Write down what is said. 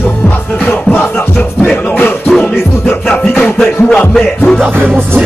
Passe le temps, passe l'argent, perd l'horloge, tourne les odeurs de la vie ont un goût amer. Tout à fait mon style.